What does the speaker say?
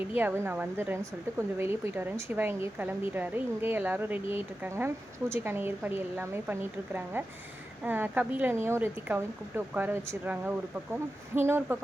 ரெடியாகு, நான் வந்துடுறேன்னு சொல்லிட்டு கொஞ்சம் வெளியே போயிட்டு வரேன்னு சிவா எங்கேயோ கிளம்பிடுறாரு. இங்கே எல்லாரும் ரெடி ஆகிட்டு இருக்காங்க. பூஜைக்கான ஏற்பாடு எல்லாமே பண்ணிகிட்ருக்குறாங்க. கபிலனையும் ரித்திகாவையும் கூப்பிட்டு உட்கார வச்சிடுறாங்க ஒரு பக்கம். இன்னொரு பக்கம்.